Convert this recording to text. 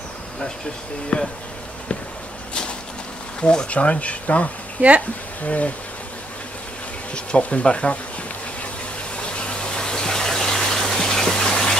That's just the water change done. Yeah. Yeah. Just topping back up.